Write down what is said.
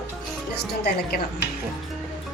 Just ഒന്ന് തിളയ്ക്കണം.